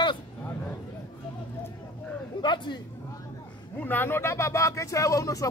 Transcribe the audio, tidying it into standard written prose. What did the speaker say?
Ungati munhu anoda baba ake chaiwo unoshuwa.